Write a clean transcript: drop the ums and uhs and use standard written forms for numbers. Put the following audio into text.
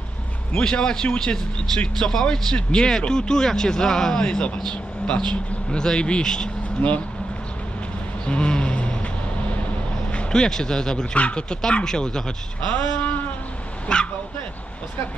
Musiała ci uciec, czy cofałeś, czy Nie, tu jak się za... A i zobacz, patrz. No zajebiście. No. Tu jak się zawróciłem, to tam musiało zahaczyć. A, to chyba o te, o skarpę.